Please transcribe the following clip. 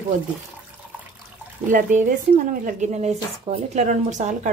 పోద్ది. ఇలా దేవేసి మనం ఇలా గిన్నెలు వేసేసుకోవాలి. ఇట్లా 2-3 సార్లు.